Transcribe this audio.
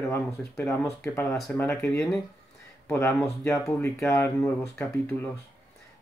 Pero vamos, esperamos que para la semana que viene podamos ya publicar nuevos capítulos.